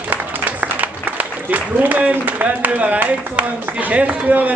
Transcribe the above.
Die Blumen werden überreicht vom Geschäftsführer.